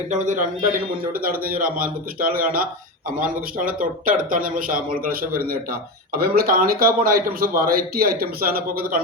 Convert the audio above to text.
അവിടെ രണ്ടടിന് മുന്നോട്ട് നടന്നു കഴിഞ്ഞാൽ ഒരു അമാൻ ബുക്ക് സ്റ്റാൾ കാണാം. അമാൻ ബുക്ക് സ്റ്റാളിന് തൊട്ടടുത്താണ് നമ്മൾ ഷാമോൾ കളക്ഷൻ വരുന്നത് കേട്ടോ. അപ്പോൾ നമ്മൾ കാണിക്കാൻ പോണ items variety items ആണ്. അപ്പോൾ ഇത്.